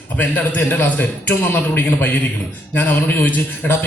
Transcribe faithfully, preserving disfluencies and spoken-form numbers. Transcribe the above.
അപ്പോൾ എന്റെ അടുത്ത് എന്റെ ക്ലാസ്സിൽ ഏറ്റവും നന്നായിട്ട് പഠിക്കുന്ന പയ്യനിരിക്കണം. ഞാൻ അവനോട് ചോദിച്ചു, എടാ.